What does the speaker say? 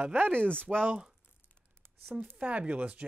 That is, well, some fabulous